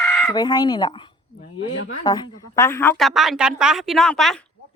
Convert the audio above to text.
สิไปให้นี่แหละ ไป ไป เฮากลับบ้านกันไปพี่น้องไป